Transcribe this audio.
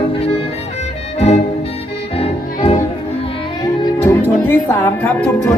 ชุมชนที่ 3 ครับชุมชน